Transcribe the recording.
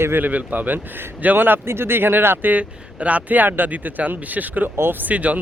Available পাবেন। যেমন আপনি যদি এখানে রাতে রাতে আড্ডা দিতে চান, বিশেষ করে অফ সিজন।